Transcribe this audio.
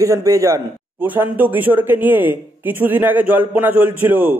পেয়ে যান। প্রশান্ত কিশোরকে নিয়ে কিছুদিন আগে জল্পনা চলছিল।